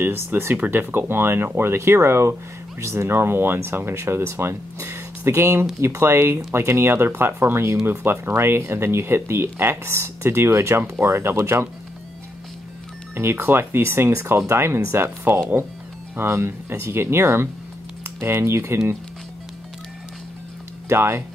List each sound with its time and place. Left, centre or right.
0.0 s speech: right
13.1 s speech: right
20.9 s speech: right